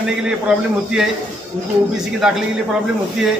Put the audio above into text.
के लिए प्रॉब्लम होती है, उनको ओबीसी के दाखिले के लिए प्रॉब्लम होती है।